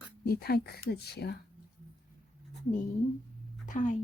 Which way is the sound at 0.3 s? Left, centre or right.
Left.